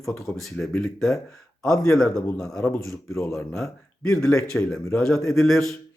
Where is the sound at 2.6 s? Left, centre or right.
Left.